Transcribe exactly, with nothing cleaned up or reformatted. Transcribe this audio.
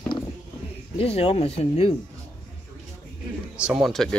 This is almost new. Someone took good.